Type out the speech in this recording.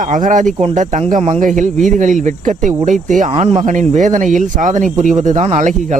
அகராதி கொண்ட தங்க மங்கைகள் வீதிகளில் வெட்கத்தை உடைத்து ஆண்மகனின் வேதனையில் சாதனை புரிவதுதான் அழகிகள்.